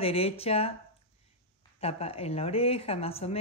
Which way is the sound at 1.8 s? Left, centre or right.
Centre.